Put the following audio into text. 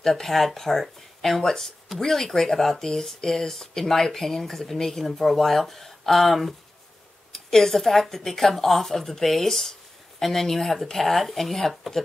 the pad part. And what's really great about these is, in my opinion, because I've been making them for a while, is the fact that they come off of the base, and then you have the pad, and you have the